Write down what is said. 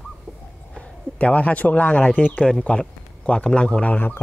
แต่ว่าถ้าช่วงล่างอะไรที่เกินกว่ากำลังของเรานะครับ